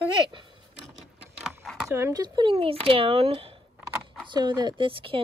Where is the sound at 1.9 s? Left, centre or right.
Centre.